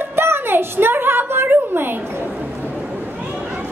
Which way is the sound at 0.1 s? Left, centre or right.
Right.